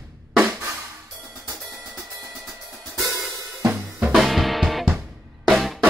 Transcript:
(no speech)